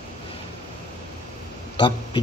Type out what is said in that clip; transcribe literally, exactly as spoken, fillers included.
Tapi.